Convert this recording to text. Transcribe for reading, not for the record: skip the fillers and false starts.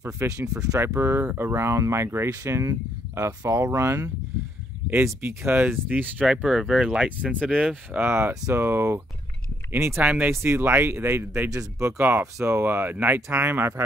For fishing for striper around migration, fall run, is because these striper are very light sensitive. So anytime they see light, they just book off. So nighttime, I've had